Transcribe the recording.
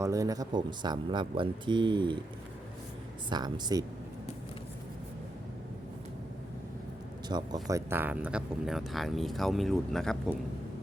เลยนะครับผมสำหรับวันที่ 30 ชอบก็ค่อยตามนะครับผมแนวทางมีเข้ามีหลุดนะครับผม